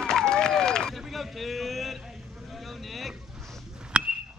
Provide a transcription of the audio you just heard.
Here we go, kid. Here we go, Nick.